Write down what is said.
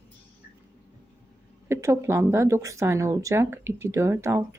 Ve toplamda 9 tane olacak. 2, 4, 6,